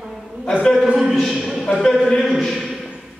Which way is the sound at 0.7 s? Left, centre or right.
Centre.